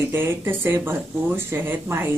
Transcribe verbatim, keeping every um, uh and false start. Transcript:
से भरपूर शहद माही।